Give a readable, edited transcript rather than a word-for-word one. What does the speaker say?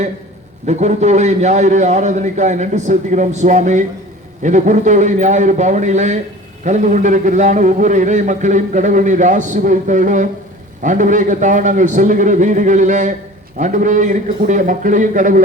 இந்த குருத்தோலை ஞாயிறு ஆராதனைக்காய் நன்றி செலுத்துகிறோம் சுவாமி. இந்த குருத்தோலை ஞாயிறு பவனியிலே கலந்து கொண்டிருக்கிறதான ஒவ்வொரு இறை மக்களையும் கடவுள் நீர் ஆசீர்வதித்தருளும். ஆண்டவரே கர்த்தாவே, நாங்கள் செல்லுகிற வீடுகளிலே ஆண்டவரே இருக்கக்கூடிய மக்களையும் கடவுள்.